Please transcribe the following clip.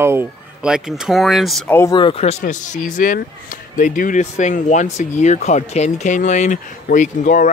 Like in Torrance, over the Christmas season, they do this thing once a year called Candy Cane Lane, where you can go around.